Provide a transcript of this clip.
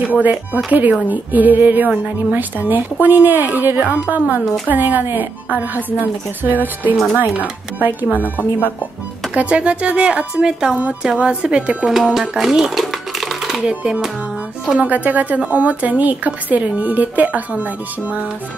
ごで分けるように入れれるようになりましたね。ここにね、入れるアンパンマンのお金がね、あるはずなんだけど、それがちょっと今ないな。バイキンマンのゴミ箱。ガチャガチャで集めたおもちゃは全てこの中に入れてます。このガチャガチャのおもちゃにカプセルに入れて遊んだりします。